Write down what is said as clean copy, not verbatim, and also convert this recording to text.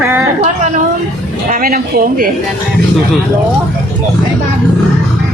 นครพนม ปลาแม่น้ำโขงดิ